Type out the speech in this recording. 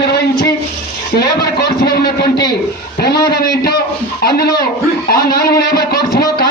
నిర్వహించి labour codes లో ఉన్నటువంటి ప్రమాదం ఏంటో, అందులో ఆ 4 లేబర్ కోడ్స్ లో.